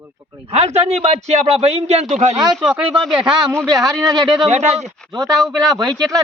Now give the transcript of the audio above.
હાલ તની વાત છે આપણા ભાઈ, એમ કેમ તું ખાલી? આ ચોકડી પર બેઠા, હું બેહારી નથી હેડે તો બેઠા છે. જોતા હું પેલા ભાઈ કેટલા.